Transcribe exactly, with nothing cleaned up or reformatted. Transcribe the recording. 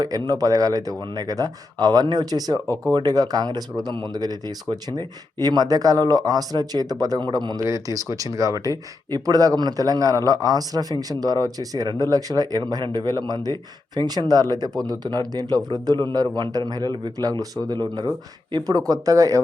ఎన్నో పథకాలు అయితే ఉన్నాయి కదా, అవన్నీ వచ్చేసి ఒక్కొక్కటిగా కాంగ్రెస్ ప్రభుత్వం ముందుకైతే తీసుకొచ్చింది. ఈ మధ్యకాలంలో ఆసరా చేయూత పథకం కూడా ముందుకైతే తీసుకొచ్చింది. కాబట్టి ఇప్పుడు దాకా మన తెలంగాణలో ఆసరా పెన్షన్ ద్వారా వచ్చేసి రెండు లక్షల ఎనభై రెండు వేల మంది పెన్షన్దారులు అయితే పొందుతున్నారు. దీంట్లో వృద్ధులు ఉన్నారు, ఒంటరి మహిళలు, వికలాంగులు, సోదులు ఉన్నారు. ఇప్పుడు కొత్తగా.